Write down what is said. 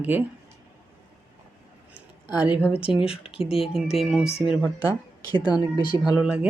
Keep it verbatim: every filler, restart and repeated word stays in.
আর এইভাবে চিংড়ি শুটকি দিয়ে কিন্তু এই মৌসুমের ভর্তা খেতে অনেক বেশি ভালো লাগে।